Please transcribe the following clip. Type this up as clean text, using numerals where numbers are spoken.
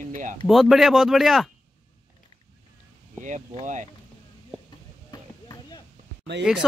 बहुत बढ़िया, बहुत बढ़िया। ये बॉय। एक सौ।